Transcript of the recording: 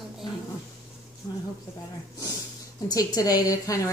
I hope they're better. And take today to kind of